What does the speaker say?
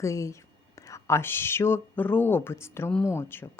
А що робить струмочок?